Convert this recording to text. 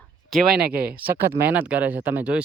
કહેવાય ને કે સખત મહેનત કરે છે. તમે જોઈ.